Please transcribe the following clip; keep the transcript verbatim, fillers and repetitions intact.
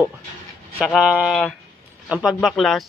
Saka ang pagbaklas,